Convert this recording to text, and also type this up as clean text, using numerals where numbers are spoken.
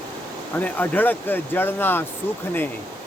અને અઢળક જળના સુખને.